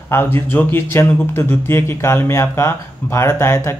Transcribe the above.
जो कि चंद्रगुप्त द्वितीय के काल में आपका भारत आया था।